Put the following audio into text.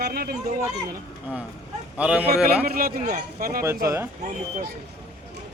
కర్ణాటక దోవ అవుతుందన్న. 63,000. కిలోమీటర్లు అవుతుందా? 30 వస్తుందా? 30 వస్తుంది.